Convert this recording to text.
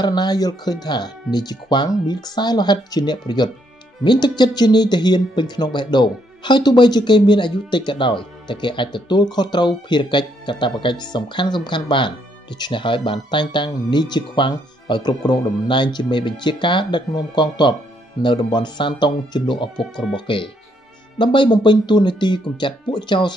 រណាយល់ឃើញថានាយជាខ្វាំងមានខ្សែលោហិតជាអ្នកប្រយុទ្ធ មានទឹកចិត្តជានាយទាហានពេញក្នុងបេះដូង ហើយទោះបីជាគេមានអាយុតិចក៏ដោយ តែគេអាចទទួលខុសត្រូវភារកិច្ចកាតព្វកិច្ចសំខាន់ៗបាន ដូច្នេះហើយបានតែងតាំងនាយជាខ្វាំងឲ្យគ្រប់គ្រងតំណែងជាមេបញ្ជាការដឹកនាំកងទ័ពនៅតំបន់សានតុងជំនួសឪពុករបស់គេ ដើម្បីបំពេញតួនាទីកម្ចាត់ពួកចោរ។